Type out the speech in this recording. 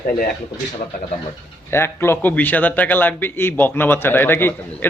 তাইলে 1,20,000 টাকা দাম লাগবে। 1,20,000 টাকা লাগবে এই বকনা বাচ্চাটা। এটা কি? বাচ্চা।